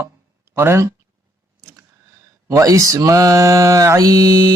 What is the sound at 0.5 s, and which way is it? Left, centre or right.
Speech, right.